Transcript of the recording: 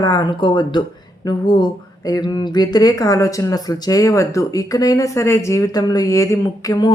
అనుకోవద్దు. నువ్వు వ్యతిరేక ఆలోచనలు అసలు చేయవద్దు. ఇకనైనా సరే జీవితంలో ఏది ముఖ్యమో.